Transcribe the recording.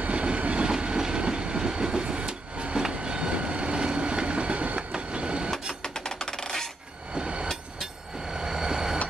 (no speech)